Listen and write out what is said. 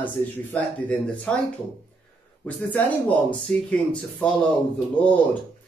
As is reflected in the title, was that anyone seeking to follow the Lord